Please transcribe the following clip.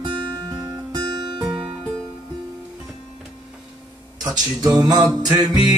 立ち止まってみ。